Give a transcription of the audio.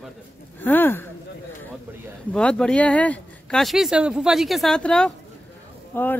हाँ बहुत बढ़िया है। काशवी सब फूफा जी के साथ रहो। और।